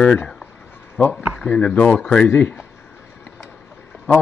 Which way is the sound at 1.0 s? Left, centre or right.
Left.